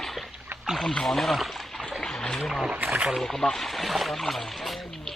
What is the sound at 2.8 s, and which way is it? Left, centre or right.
Speech, right.